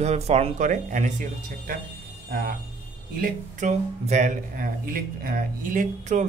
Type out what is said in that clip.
কীভাবে ফর্ম করে? NaCl হচ্ছে একটা ইলেকট্রো।